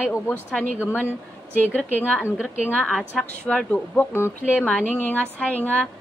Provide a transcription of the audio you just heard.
Obostani gimin jegrikenga, ingrikenga, achak sual do·bok ongpile manengenga, saenga.